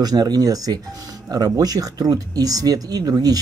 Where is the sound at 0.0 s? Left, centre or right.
Right.